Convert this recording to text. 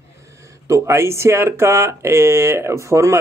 तो आईसीआर का फॉर्मूला।